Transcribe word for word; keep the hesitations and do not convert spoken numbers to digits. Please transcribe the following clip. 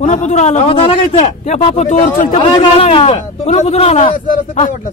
पुन्हा पतूर आला गावात आला का इथं? त्या बापा तोवर चलत्या पतूर आला का? पुन्हा पतूर आला. असं झालं असतं काय वाटलं?